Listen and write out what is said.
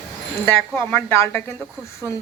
দেখো আমার ডালটা কিন্তু খুব সুন্দর।